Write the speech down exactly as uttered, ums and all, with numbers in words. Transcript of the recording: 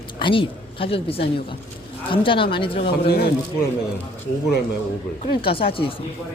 아니, 가격이 비싼 이유가 감자나 많이 들어가고 그러면 감자는 육 불 얼마야? 오 불 얼마야? 오 불. 그러니까 싸지.